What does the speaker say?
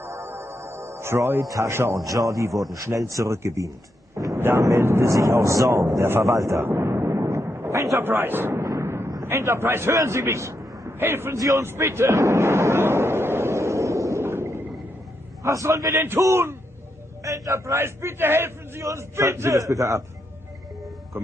Troy, Tasha und Geordi wurden schnell zurückgebeamt. Da meldete sich auch Sorm, der Verwalter. Enterprise! Enterprise, hören Sie mich! Helfen Sie uns bitte! Was sollen wir denn tun? Enterprise, bitte helfen Sie uns, bitte! Schalten Sie das bitte ab.